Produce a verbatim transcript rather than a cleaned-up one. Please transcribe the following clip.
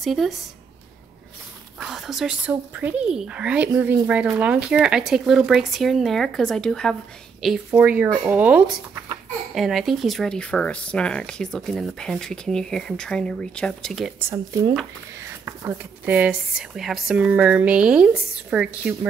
See this? Oh, those are so pretty. All right, moving right along here. I take little breaks here and there because I do have a four-year-old, and I think he's ready for a snack. He's looking in the pantry. Can you hear him trying to reach up to get something? Look at this. We have some mermaids for a cute mermaid.